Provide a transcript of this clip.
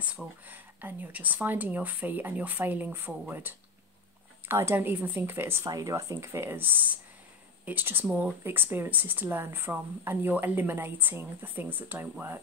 And you're just finding your feet and you're failing forward. I don't even think of it as failure. I think of it as it's just more experiences to learn from, and you're eliminating the things that don't work.